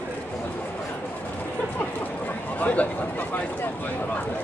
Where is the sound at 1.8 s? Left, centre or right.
Left.